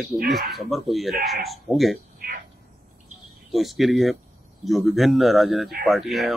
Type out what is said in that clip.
कि 19 दिसंबर को ये इलेक्शंस होंगे, तो इसके लिए जो विभिन्न राजनीतिक पार्टियां हैं।